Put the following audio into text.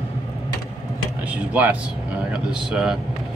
I just use glass. I got this.